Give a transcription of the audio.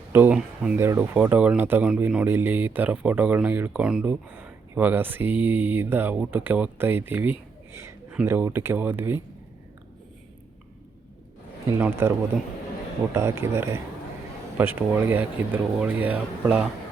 ಒಂದೆರಡು ಫೋಟೋಗಳನ್ನ ತಗೊಂಡ್ವಿ. ನೋಡಿ, ಇಲ್ಲಿ ಈ ಥರ ಫೋಟೋಗಳನ್ನ ಇಳ್ಕೊಂಡು ಇವಾಗ ಸೀದಾ ಊಟಕ್ಕೆ ಹೋಗ್ತಾ ಇದ್ದೀವಿ. ಅಂದರೆ ಊಟಕ್ಕೆ ಹೋದ್ವಿ. ಇಲ್ಲಿ ನೋಡ್ತಾ ಇರ್ಬೋದು, ಊಟ ಹಾಕಿದ್ದಾರೆ. ಫಸ್ಟ್ ಹೋಳಿಗೆ ಹಾಕಿದ್ರು, ಹೋಳಿಗೆ, ಹಪ್ಪಳ.